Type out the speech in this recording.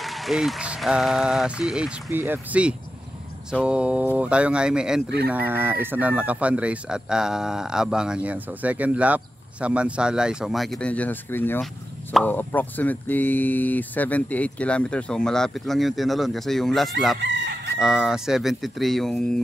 CHPFC. So tayo nga ay may entry na isa na naka-fundraise at abangan niyan. So second lap sa Mansalay. So makikita niyo dyan sa screen nyo. So approximately 78 kilometers. So malapit lang yung tinalon kasi yung last lap 73 yung